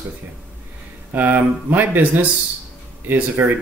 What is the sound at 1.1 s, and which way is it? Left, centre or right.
Speech, right.